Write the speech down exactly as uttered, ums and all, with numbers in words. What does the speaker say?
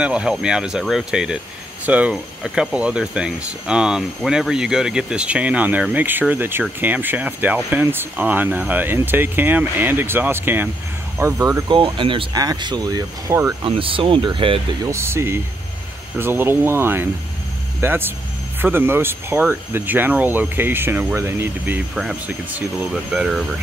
That'll help me out as I rotate it. So a couple other things. Um, whenever you go to get this chain on there, make sure that your camshaft dowel pins on uh, intake cam and exhaust cam are vertical, and there's actually a part on the cylinder head that you'll see there's a little line. That's for the most part the general location of where they need to be. Perhaps you can see it a little bit better over